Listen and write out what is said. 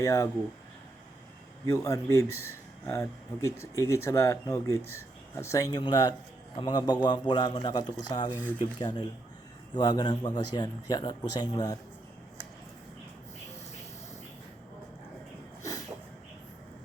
Yago, Yuan Babes, at higit sa lahat, Nuggets. At sa inyong lahat, ang mga baguhan po lamang nakatuklas sa aking YouTube channel, Hiwaga ng Pangasinan. Shout out po sa inyong lahat.